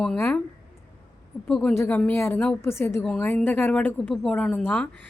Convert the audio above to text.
உப்பு கொஞ்சம் கம்மியாக இருந்தால் உப்பு சேர்த்துக்கோங்க. இந்த கருவாடுக்கு உப்பு போடணும் தான்.